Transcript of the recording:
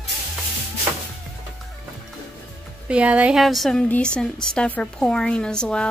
But yeah, they have some decent stuff for pouring as well.